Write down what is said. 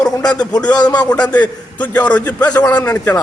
கொண்டாந்து புடிவாதமாக கொண்டாந்து தூக்கி அவரை வச்சு பேச வேணாம்னு நினைச்சேன்.